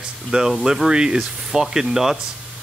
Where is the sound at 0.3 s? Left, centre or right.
Right.